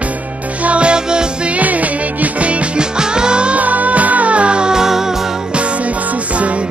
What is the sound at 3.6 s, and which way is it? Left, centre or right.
Music, right.